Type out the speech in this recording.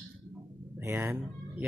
Ayan.